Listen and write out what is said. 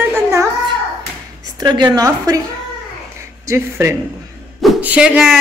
Estrogonofe de frango. Chega.